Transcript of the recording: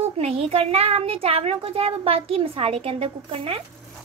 Cook नहीं करना, हमने चावलों को जो है वो बाकी मसाले के अंदर कुक करना है।